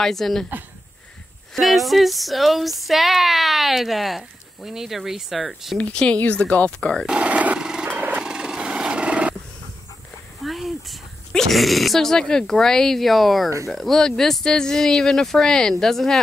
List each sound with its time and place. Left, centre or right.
0.0 s speech: centre
1.5 s speech: centre
5.8 s speech: left
7.1 s dog: right
7.9 s a sound: right
8.2 s a sound: centre
10.4 s speech: centre